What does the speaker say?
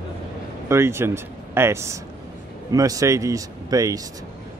Regent S, Mercedes based.